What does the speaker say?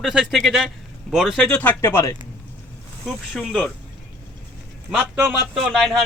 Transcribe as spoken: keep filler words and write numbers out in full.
Size থেকে যায়, বড় সাইজও থাকতে পারে। খুব সুন্দর, মাত্র মাত্র নাইন।